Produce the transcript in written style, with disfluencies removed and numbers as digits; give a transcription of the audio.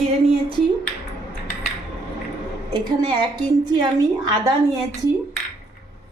জিরে নিয়েছি। এখানে 1 ইঞ্চি আমি আদা নিয়েছি।